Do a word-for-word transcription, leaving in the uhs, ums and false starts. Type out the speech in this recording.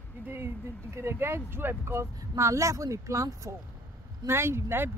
E dey e dey get joy because na life wey e plan for na im na im be.